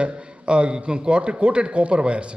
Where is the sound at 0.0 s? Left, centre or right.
Right.